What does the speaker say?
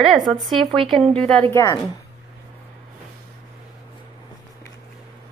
It is. Let's see if we can do that again.